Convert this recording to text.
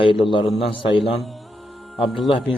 Hayırlılarından sayılan Abdullah bin.